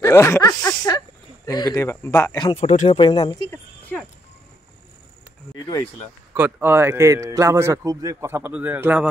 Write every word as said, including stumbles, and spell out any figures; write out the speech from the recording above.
Thank you দেই বা। বা এখন ফটো উঠিব পাৰিমনে আমি? ঠিক আছে, চিয়'ৰ। এইটো আহিছিলা। ক'ত? অঁ, সেই ক্লাব হাউচত। খুব যে কথা পাতো যে। ক্লাব।